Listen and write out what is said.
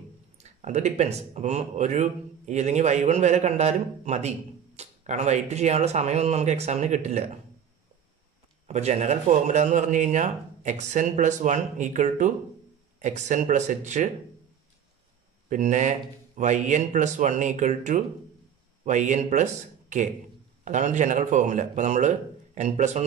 അത് ഡിപ്പെൻഡ്സ്. അപ്പം ഒരു ഇല്ലെങ്കിൽ y1 വരെ കണ്ടാലും മതി, കാരണം y2 ചെയ്യാനുള്ള സമയമൊന്നും നമുക്ക് എക്സാമിന് കിട്ടില്ല. അപ്പോൾ ജനറൽ ഫോർമുല എന്ന് പറഞ്ഞു കഴിഞ്ഞാൽ xn plus one equal to xn plus h, പിന്നെ yn plus one equal to yn plus k. അതാണ് ജനറൽ ഫോർമുല. അപ്പോൾ നമ്മൾ N plus one.